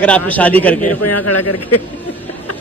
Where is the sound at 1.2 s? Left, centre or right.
Left.